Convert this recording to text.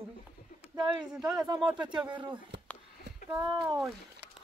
دای زنده اصلا مار پتیا برو. دای.